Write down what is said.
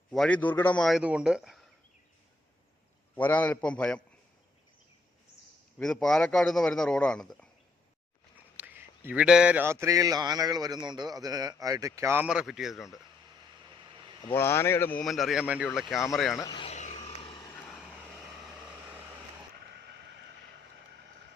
വഴി ദുർഘടമായതുകൊണ്ട് വരാനല്പം ഭയം. ഇത് പാലക്കാട് നിന്ന് വരുന്ന റോഡാണിത്. ഇവിടെ രാത്രിയിൽ ആനകൾ വരുന്നുണ്ട്. അതിനായിട്ട് ക്യാമറ ഫിറ്റ് ചെയ്തിട്ടുണ്ട്. അപ്പോൾ ആനയുടെ മൂവ്മെൻറ്റ് അറിയാൻ വേണ്ടിയുള്ള ക്യാമറയാണ്.